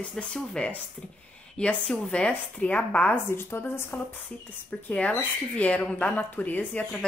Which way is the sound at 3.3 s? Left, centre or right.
Left.